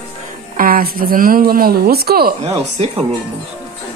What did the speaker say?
Ah, você tá fazendo um Lula Molusco? É, eu sei que é o Lula Molusco.